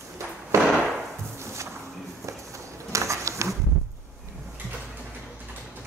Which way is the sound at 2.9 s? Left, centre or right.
Right.